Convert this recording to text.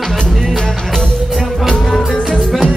Manera de aguantar desespero.